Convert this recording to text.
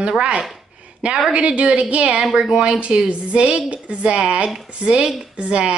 The right. Now we're going to do it again. We're going to zig, zag, zig, zag.